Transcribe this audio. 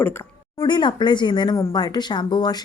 കൊടുക്കാം. മുടിയിൽ അപ്ലൈ ചെയ്യുന്നതിന് മുമ്പായിട്ട് ഷാമ്പു വാഷ്.